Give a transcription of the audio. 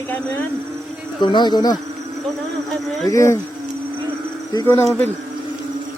Kaya mo yan. Ikaw na, ikaw na. Ikaw na, kaya mo yan. Sige. Ikaw na, Mabel.